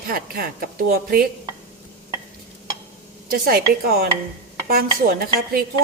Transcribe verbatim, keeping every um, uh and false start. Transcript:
ผัดค่ะกับตัวพริก จะใส่ไปก่อนบางส่วนนะคะพริกเพราะ